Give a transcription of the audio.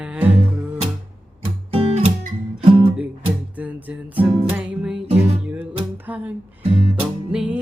กลัว ดึกดึกเดินเดินทำไมไม่ยืนอยู่ลำพัง ตรงนี้